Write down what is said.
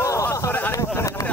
それあれ。